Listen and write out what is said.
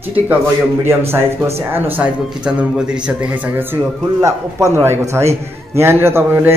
चिटिक्कको यो medium साइजको सानो साइजको किचन रुमको दृश्य देखाइसकेको छु। यो खुल्ला ओपन रहेको छ है। यहाँनिर तपाईँहरूले।